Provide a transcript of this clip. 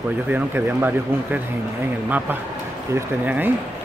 Pues ellos vieron que habían varios búnkeres en el mapa que ellos tenían ahí.